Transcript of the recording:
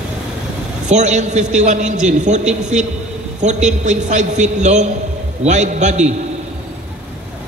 4M51 engine, 14 feet, 14.5 feet long, wide body.